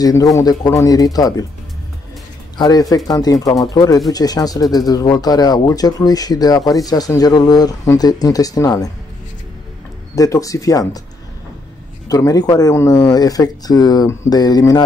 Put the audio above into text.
Sindromul de colon iritabil. Are efect antiinflamator, reduce șansele de dezvoltare a ulcerului și de apariția sângerărilor intestinale. Detoxifiant. Turmericul are un efect de eliminare